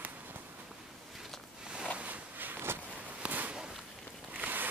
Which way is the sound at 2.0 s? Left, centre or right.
Right.